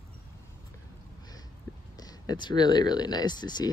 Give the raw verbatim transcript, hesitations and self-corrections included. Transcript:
It's really, really nice to see.